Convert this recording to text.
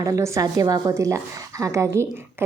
ಮಾಡಲು ಸಾಧ್ಯವಾಗೋದಿಲ್ಲ. ಹಾಗಾಗಿ.